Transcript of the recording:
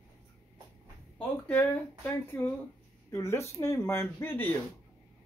Okay, thank you to listening my video.